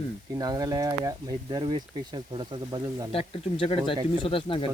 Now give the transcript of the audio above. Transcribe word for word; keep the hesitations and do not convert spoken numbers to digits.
ती नांगरायला या म्हणजे दरवेळेसपेक्षा थोडासा बदल झाला. ट्रॅक्टर तुमच्याकडेच आहे, तुम्ही ट्रॅक्टर. स्वतःच नांगरता?